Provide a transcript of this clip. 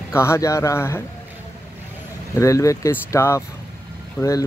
कहा जा रहा है। रेलवे के स्टाफ, रेलवे।